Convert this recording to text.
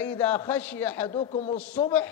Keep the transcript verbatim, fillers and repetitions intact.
إذا خشي أحدكم الصبح.